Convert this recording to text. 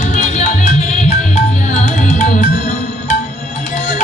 যাবে যার জন্য।